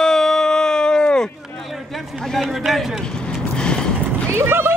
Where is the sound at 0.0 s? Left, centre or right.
Centre.